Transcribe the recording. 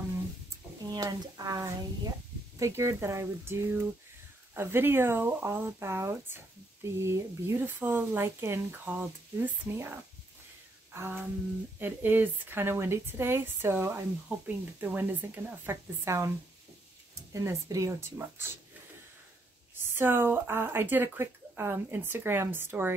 And I figured that I would do a video all about the beautiful lichen called Usnea. It is kind of windy today, so I'm hoping that the wind isn't going to affect the sound in this video too much. So I did a quick Instagram story.